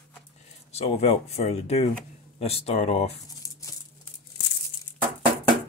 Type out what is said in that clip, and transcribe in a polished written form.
So without further ado, let's start off.